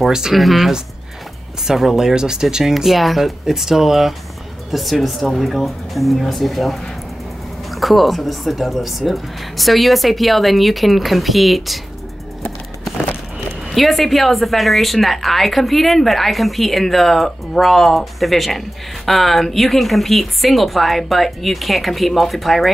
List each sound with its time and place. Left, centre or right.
0.1 s a woman's voice: centre
13.7 s a woman's voice: centre